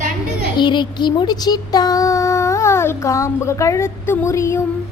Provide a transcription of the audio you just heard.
இறுக்கி முடிச்சிட்டால் காம்புகள் கழுத்து முறியும்.